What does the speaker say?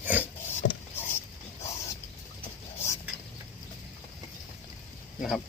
นะครับ